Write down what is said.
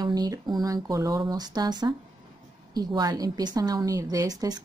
Unir uno en color mostaza. Igual empiezan a unir de esta esquina.